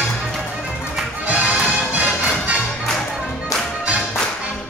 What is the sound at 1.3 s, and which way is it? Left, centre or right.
Music, right.